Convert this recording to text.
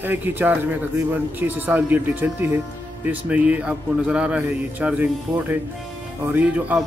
एक ही चार्ज में तकरीबन 6 से 7 घंटे चलती है। इसमें ये आपको नज़र आ रहा है, ये चार्जिंग पोर्ट है और ये जो आप